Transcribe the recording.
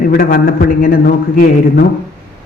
ഇവിടെ വന്നപ്പോൾ ഇങ്ങനെ നോക്കുകയായിരുന്നു.